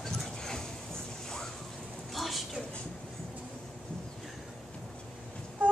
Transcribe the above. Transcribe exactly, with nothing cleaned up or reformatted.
Posture.